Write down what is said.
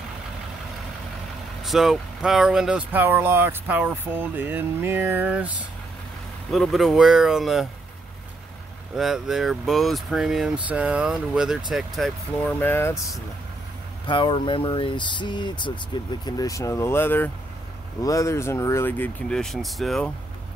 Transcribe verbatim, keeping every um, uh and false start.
So power windows, power locks, power fold in mirrors, a little bit of wear on the that there Bose premium sound, WeatherTech type floor mats, power memory seats. Let's get the condition of the leather. The leather's in really good condition still.